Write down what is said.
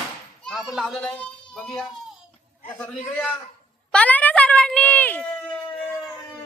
हा आपण लावलेला आहे. बघूया, या सर्वांनी इकडे या. पळा ना सर्वांनी.